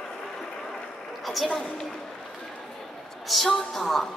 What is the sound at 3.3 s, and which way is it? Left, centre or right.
Speech, centre.